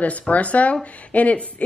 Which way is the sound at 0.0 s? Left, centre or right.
Left.